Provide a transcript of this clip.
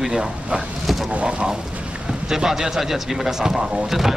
尔，来，全部我跑。这肉这菜这一斤欲到300块，这台。